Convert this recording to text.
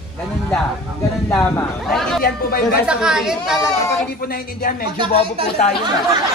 Ganun lang. Ganun lamang. Naiintindihan po ba yung best of three? Kapag hindi po naiintindihan, medyo bobo po tayo na.